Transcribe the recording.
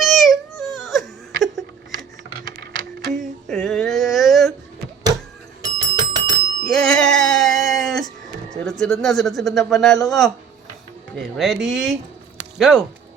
Bilis! Yes! Sunod-sunod na panalo ko. Okay, ready? Go!